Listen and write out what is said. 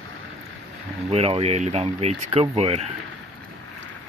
Võro keeli ta om veits kõvvõr.